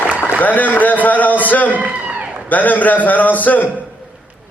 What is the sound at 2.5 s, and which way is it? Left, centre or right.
A man's voice, left.